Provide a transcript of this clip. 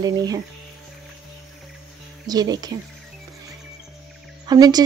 लेनी है। ये देखें, हमने।